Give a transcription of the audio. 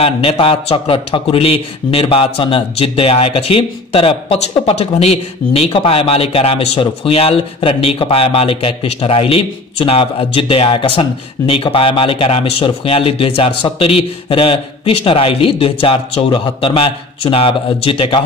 नेता चक्र ठकुरीले निर्वाचन जित्दै आएका थिए। तर पछिल्लो पटक भने नेकपा एमालेका रामेश्वर फुयाल र नेकपा एमालेका कृष्ण राईले चुनाव जित्दै आएका छन्। नेकपा एमालेका रामेश्वर फुयालले 2070 र कृष्ण राईले 2074मा चुनाव जितेका।